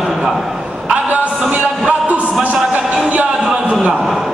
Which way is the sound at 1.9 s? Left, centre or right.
Right.